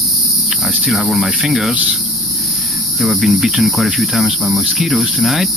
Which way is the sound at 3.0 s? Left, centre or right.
Centre.